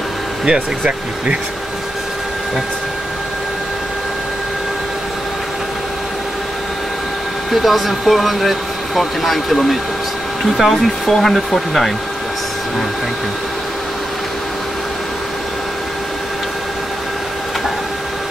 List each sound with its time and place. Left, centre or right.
0.5 s speech: right
7.5 s speech: centre
11.1 s speech: centre